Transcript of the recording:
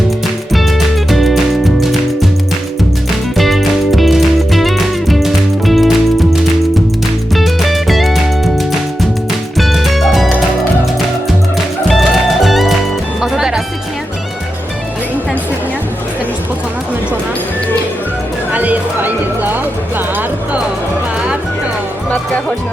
Oto teraz. Fantastycznie, ale intensywnie. Jestem już spocona, zmęczona. Ale jest fajnie, co? Warto, warto. Matka, chodź na